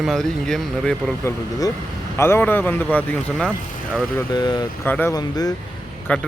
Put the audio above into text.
மாதிரி இங்கேயும் நிறைய பொருட்கள் இருக்குது. அதோட வந்து பார்த்தீங்கன்னு சொன்னால் அவர்களோட கடை வந்து.